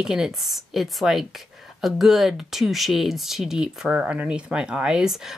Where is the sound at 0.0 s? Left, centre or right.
Centre.